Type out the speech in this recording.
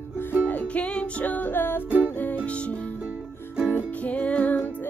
I came show love connection. We can't.